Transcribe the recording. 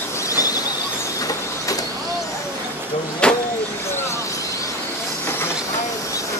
The road.